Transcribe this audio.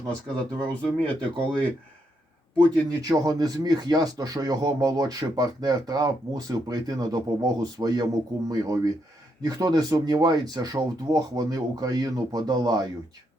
Сказати, ви розумієте, коли Путін нічого не зміг, ясно, що його молодший партнер Трамп мусив прийти на допомогу своєму кумирові. Ніхто не сумнівається, що вдвох вони Україну подолають.